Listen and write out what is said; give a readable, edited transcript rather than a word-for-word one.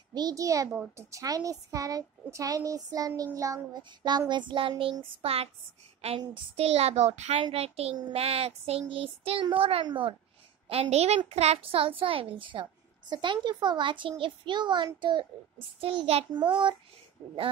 Video about the Chinese learning, language learning, spots, and still about handwriting, maths, English, still more and more, and even crafts also I will show. So thank you for watching. If you want to still get more